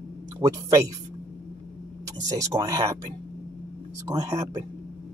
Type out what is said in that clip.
With faith. And say it's going to happen. It's going to happen.